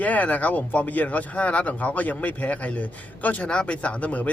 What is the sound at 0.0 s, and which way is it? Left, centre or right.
Speech, left.